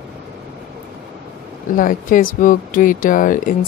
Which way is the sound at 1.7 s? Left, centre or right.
Left.